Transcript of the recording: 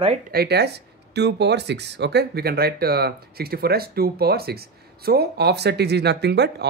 Write it as 2 power 6. Okay, we can write 64 as 2 power 6. So offset is nothing but